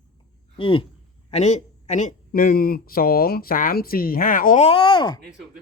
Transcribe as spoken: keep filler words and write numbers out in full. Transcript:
นี่ อันนี้ อันนี้หนึ่งสองสามสี่ห้าอ๋อ นี่สูบ